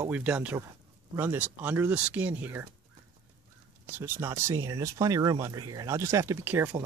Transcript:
What we've done to run this under the skin here so it's not seen, and there's plenty of room under here, and I'll just have to be careful.